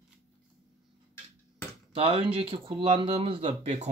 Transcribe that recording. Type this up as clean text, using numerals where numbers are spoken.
Daha önceki kullandığımız da Bekon.